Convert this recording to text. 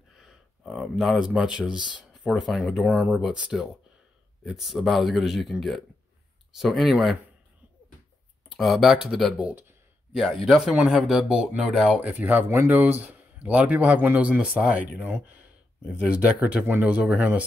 Not as much as fortifying with door armor, but still, it's about as good as you can get. So anyway, back to the deadbolt. Yeah, you definitely want to have a deadbolt, no doubt. If you have windows, a lot of people have windows in the side, you know. If there's decorative windows over here on the